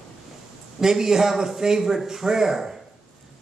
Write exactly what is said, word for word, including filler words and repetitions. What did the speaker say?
Maybe you have a favorite prayer.